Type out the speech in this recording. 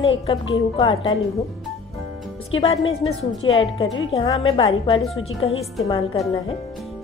1 cup गेहूं का आटा ली हूँ। उसके बाद मैं इसमें सूजी ऐड कर रही हूँ। यहाँ हमें बारीक वाली सूजी का ही इस्तेमाल करना है।